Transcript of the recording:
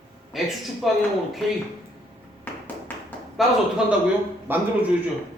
X축 방향으로 K. 따라서 어떻게 한다고요? 만들어줘야죠.